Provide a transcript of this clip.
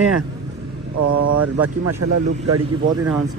हैं। और बाकी माशाल्लाह लुक गाड़ी की बहुत इन्हांस।